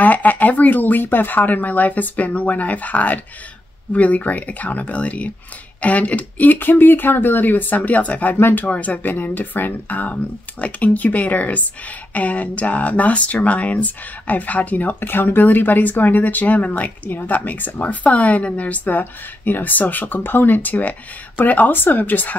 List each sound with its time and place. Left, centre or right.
0.0 s speech: left
8.4 s speech: left
8.6 s speech: left